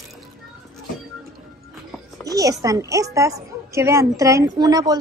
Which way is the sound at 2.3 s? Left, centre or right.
Centre.